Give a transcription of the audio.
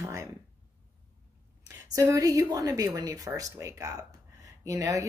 Time. So who do you want to be when you first wake up? You know, you